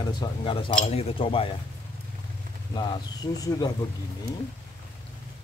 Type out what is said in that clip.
Nggak ada salahnya kita coba ya. Nah, sudah begini.